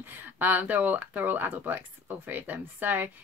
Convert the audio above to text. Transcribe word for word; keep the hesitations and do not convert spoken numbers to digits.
Um, they're all they're all adult books, all three of them. So.